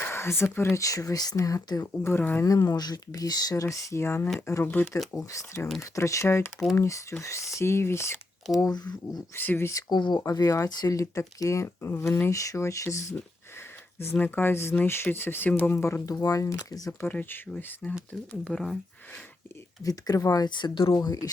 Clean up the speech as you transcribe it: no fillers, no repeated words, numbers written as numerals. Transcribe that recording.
Заперечую весь негатив, убираю. Не можуть більше росіяни робити обстріли. Втрачають повністю всі військову авіацію, літаки, винищувачі зникають, знищуються всі бомбардувальники. Заперечую весь негатив, убираю. Відкриваються дороги і